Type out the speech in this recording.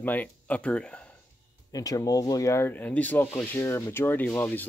My upper intermodal yard, and these locos here, majority of all these